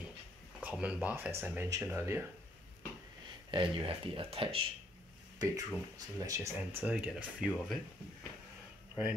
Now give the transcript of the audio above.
Common bath, as I mentioned earlier, and you have the attached bedroom. So let's just enter, get a feel of it. Right.